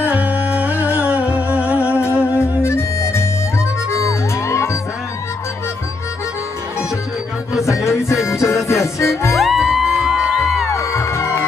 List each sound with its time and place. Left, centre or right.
0.0 s music: right
2.6 s music: left
7.6 s music: left
9.3 s music: centre
10.8 s music: left